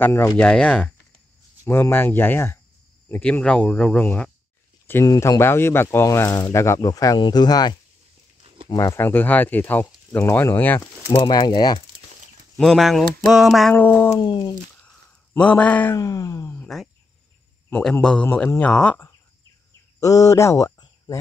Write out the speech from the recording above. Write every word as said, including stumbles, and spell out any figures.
Canh rau giấy à, mơ mang giấy à, kiếm rau rau rừng á. Xin thông báo với bà con là đã gặp được phan thứ hai, mà phan thứ hai thì thôi đừng nói nữa nha. Mơ mang vậy à, mơ mang luôn, mơ mang luôn, mơ mang đấy. Một em bự, một em nhỏ. Ư đâu ạ.